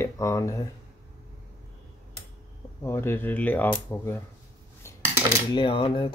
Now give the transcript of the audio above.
On है और ये रिले ऑफ हो गया। अब रिले ऑन है।